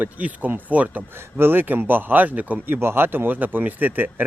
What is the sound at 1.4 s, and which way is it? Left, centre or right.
A man's voice, right.